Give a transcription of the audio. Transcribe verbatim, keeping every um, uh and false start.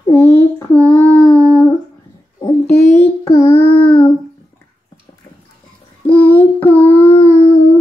They go. They go. They go.